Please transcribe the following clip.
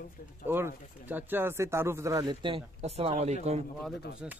और चाचा से तारुफ ज़रा लेते हैं। अस्सलाम वालेकुम।